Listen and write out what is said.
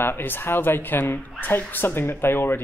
Is how they can take something that they already